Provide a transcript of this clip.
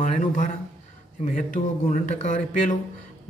પાણીનું ભારણ, તેમાં હેતુઓ, ગુણ, ટકાવારી. પેલું.